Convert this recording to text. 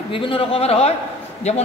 বিভিন্ন রকমের হয়, যেমন।